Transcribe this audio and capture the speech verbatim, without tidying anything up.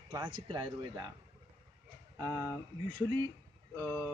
Classical Ayurveda, uh, usually uh,